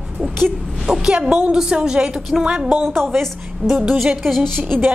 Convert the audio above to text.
O que é bom do seu jeito, o que não é bom talvez do jeito que a gente idealizou.